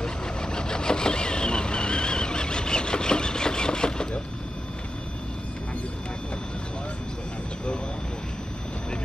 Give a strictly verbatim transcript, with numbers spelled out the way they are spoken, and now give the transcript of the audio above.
Come on. Yep.